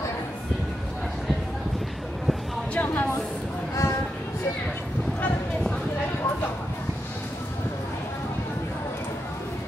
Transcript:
这样拍吗？是，拍的这边墙，你来个广角吧。